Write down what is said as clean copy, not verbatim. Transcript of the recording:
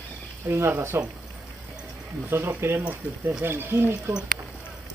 Hay una razón. Nosotros queremos que ustedes sean químicos.